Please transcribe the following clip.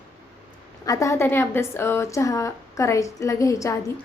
आता हा त्याने अभ्यास चहा करायला घ्यायच्या आधी.